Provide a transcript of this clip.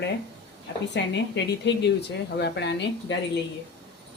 આપણે આ પીસાઈને રેડી થઈ ગયું છે. હવે આપણે આને ગાળી લઈએ.